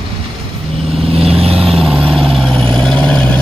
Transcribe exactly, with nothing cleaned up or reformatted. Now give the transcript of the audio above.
(no speech)